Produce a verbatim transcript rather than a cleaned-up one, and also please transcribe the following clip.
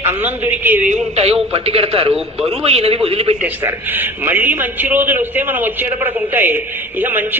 అన్నం దొరికేవి ఉంటాయో పట్టుకెడతారు, బరువైనవి వదిలిపెట్టేస్తారు. మళ్ళీ మంచి రోజులు వస్తే మనం వచ్చేటప్పటికి ఉంటాయి. ఇక మంచి.